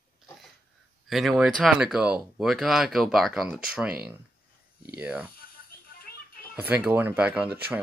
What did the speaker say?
Anyway, time to go. We're gonna go back on the train. Yeah. I think going back on the train.